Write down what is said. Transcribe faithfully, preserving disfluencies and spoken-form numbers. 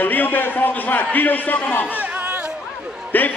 Leon Valkenswaard, Guido Stokkermans.